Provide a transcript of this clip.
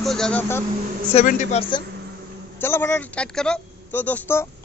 ज़्यादातर 70%। चलो फटाफट स्टार्ट करो। तो दोस्तों।